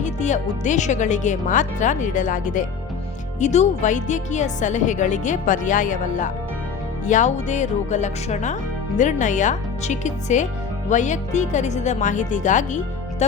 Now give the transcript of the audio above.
ಮಾಹಿತಿಯ ಉದ್ದೇಶಗಳಿಗೆ ಮಾತ್ರ ನೀಡಲಾಗಿದೆ. ಇದು ವೈದ್ಯಕೀಯ ಸಲಹೆಗಳಿಗೆ ಪರ್ಯಾಯವಲ್ಲ. ಯಾವುದೇ ರೋಗಲಕ್ಷಣ, ನಿರ್ಣಯ, ಚಿಕಿತ್ಸೆ, ವೈಯಕ್ತೀಕರಿಸಿದ ಮಾಹಿತಿಗಾಗಿ.